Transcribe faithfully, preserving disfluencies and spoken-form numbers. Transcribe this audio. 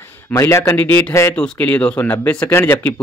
महिला कैंडिडेट है तो उसके लिए दो सौ नब्बे सेकेंड, जबकि।